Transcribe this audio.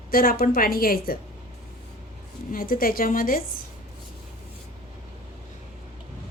तर आपण पाणी घ्यायचं, नाही तर त्याच्यामध्येच.